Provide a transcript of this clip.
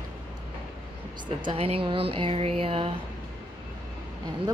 There's the dining room area and the